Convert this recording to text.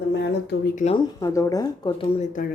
மேலே தூவிக்கலாம். அதோட கொத்தமல்லி தழை.